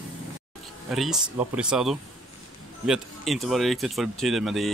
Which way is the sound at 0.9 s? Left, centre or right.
Centre.